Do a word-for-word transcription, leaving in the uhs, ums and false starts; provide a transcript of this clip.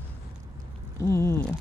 E.